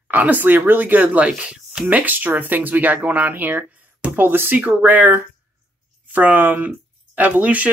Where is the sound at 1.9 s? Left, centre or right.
Right.